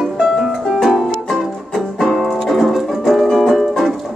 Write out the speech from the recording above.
(no speech)